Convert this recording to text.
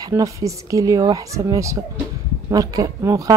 Naf isgeliyo, wax sameyso. Marka muuqaal.